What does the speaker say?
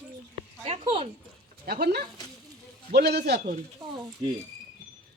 এখন এখন না বলে দিয়েছে এখন। কি?